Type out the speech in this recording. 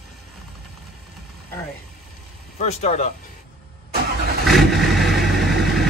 All right, first start up.